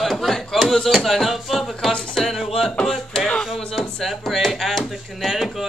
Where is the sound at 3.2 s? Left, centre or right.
Left.